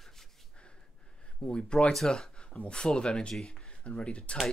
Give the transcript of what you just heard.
We'll be brighter and more full of energy and ready to take